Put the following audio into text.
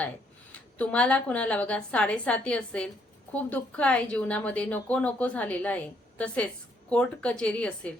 आहे. तुम्हाला कुणाला बघा साडेसाती असेल, खूप दुःख आहे जीवनामध्ये, नको नको झालेलं आहे, तसेच कोर्ट कचेरी असेल.